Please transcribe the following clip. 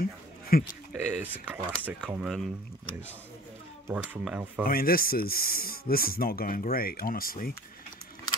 It's a classic common. It's right from Alpha. I mean, this is not going great, honestly.